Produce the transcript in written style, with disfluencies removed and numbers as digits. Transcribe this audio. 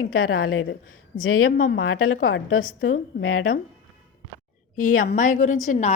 ఇంకా రాలేదు. జయమ్మ మాటలకు అడ్డొస్తూ, మేడం, ఈ అమ్మాయి గురించి.